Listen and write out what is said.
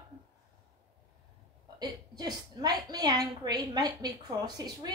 It just make me angry, make me cross. It's really